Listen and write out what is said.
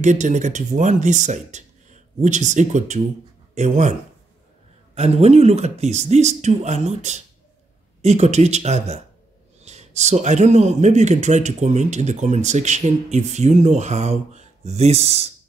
Get a negative 1 this side, which is equal to a 1. And when you look at this, these two are not equal to each other. So I don't know, maybe you can try to comment in the comment section if you know how this